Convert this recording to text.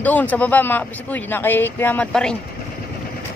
Doon sa baba mga kapiskoy, na kay Kuya Ahmad pa rin.